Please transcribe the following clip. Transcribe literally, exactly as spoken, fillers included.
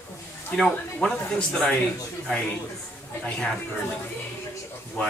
You know, one of the things that I, I, I had early was.